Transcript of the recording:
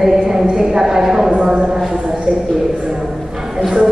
They can take that bike home as long as it passes our safety exam. And so